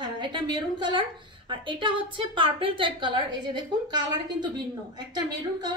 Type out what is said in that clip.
হ্যাঁ, এটা maroon colour, আর এটা হচ্ছে purple type colour. এই যে দেখুন কালার কিন্তু ভিন্ন, একটা মেরুন কালার।